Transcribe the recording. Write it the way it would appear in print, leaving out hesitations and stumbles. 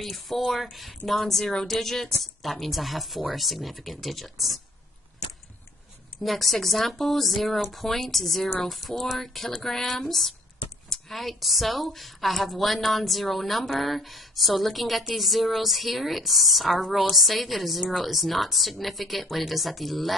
4 non-zero digits. That means I have 4 significant digits. Next example, 0.04 kilograms. All right, so I have one non-zero number. So looking at these zeros here, our rules say that a zero is not significant when it is at the left.